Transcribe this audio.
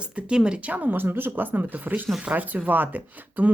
З такими речами можна дуже класно метафорично працювати. Тому